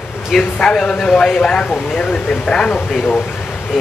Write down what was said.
Quién sabe a dónde me va a llevar a comer de temprano, pero.